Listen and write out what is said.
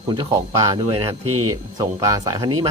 คุณเจ้าของปลาด้วยนะครับ ที่ส่งปลาสายพันธุ์นี้มา